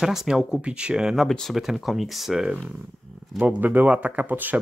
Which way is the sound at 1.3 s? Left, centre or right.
Centre.